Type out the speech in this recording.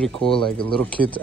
Pretty cool, like a little kid's